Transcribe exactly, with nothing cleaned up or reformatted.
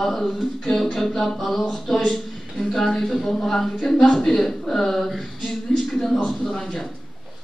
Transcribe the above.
Ko'plab bola o'qitish imkoniyati bo'lmagandan keyin maxfiy birdan ikkidan o'qitadigan gap.